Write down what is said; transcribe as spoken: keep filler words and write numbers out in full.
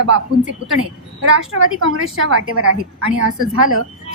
बापूंचे पुतणे राष्ट्रवादी काँग्रेसच्या वाटेवर आहेत आणि असं झालं.